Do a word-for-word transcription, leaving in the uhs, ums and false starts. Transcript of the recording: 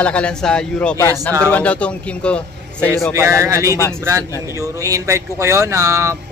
Kalakalan sa Europa. Number Yes, uh, one daw tong Kymco sa Europa. Yes, we are a Lalo na itong Maxi leading brand in natin. Europe. I-invite ko kayo na.